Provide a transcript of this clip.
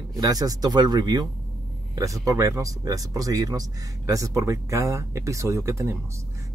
Gracias, esto fue el review. Gracias por vernos, gracias por seguirnos, gracias por ver cada episodio que tenemos.